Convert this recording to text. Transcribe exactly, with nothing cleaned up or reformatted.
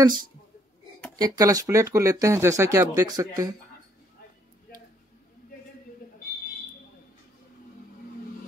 एक clutch plate को लेते हैं, जैसा कि आप देख सकते हैं।